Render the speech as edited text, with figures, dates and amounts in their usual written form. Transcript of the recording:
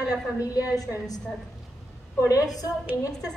A la familia de Schoenstatt. Por eso, en este